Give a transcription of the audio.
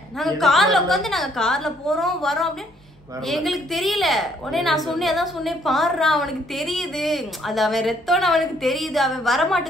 நாங்க கார்ல உட்காந்து நாங்க கார்ல போறோம் வரோம் அப்படின்னு எங்களுக்கு தெரியல. உடனே நான் சொன்னேன், அதான் சொன்னேன், பாருடா அவனுக்கு தெரியுது, அது அவன் ரத்தம்னு அவனுக்கு தெரியுது, அவன் வரமாட்டேன்.